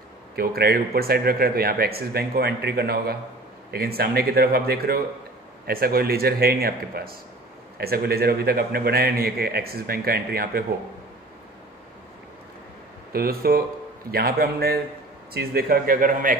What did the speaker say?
कि वो क्रेडिट ऊपर साइड रख रहा है तो यहाँ पे एक्सिस बैंक को एंट्री करना होगा। लेकिन सामने की तरफ आप देख रहे हो ऐसा कोई लेजर है ही नहीं आपके पास, ऐसा कोई लेजर अभी तक आपने बनाया नहीं है कि एक्सिस बैंक का एंट्री यहाँ पे हो। तो दोस्तों यहाँ पे हमने चीज़ देखा कि अगर हमें